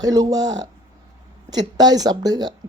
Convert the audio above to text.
ให้รู้ว่า จิตใต้สำนึกอะ